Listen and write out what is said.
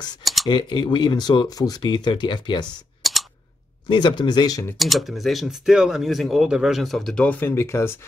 We even saw full speed 30 FPS. It needs optimization. It needs optimization. Still, I'm using older versions of the Dolphin because